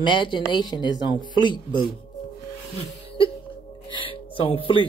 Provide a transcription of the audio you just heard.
Imagination is on fleek, boo. It's on fleek.